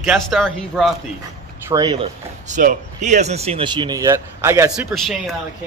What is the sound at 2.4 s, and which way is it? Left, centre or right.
Speech, right.